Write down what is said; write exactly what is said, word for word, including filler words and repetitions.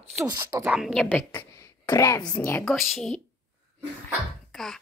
Cóż to za mnie byk? Krew z niego sika.